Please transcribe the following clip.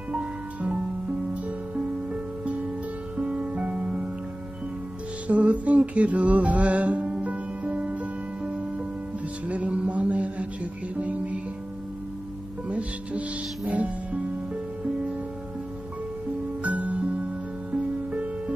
So think it over, this little money that you're giving me, Mr. Smith.